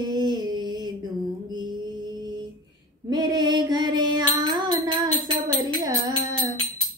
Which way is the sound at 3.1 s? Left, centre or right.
Centre.